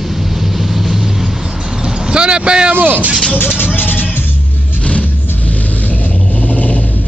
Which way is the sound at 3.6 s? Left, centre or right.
Left.